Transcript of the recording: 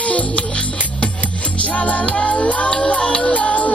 Tra la la la la la.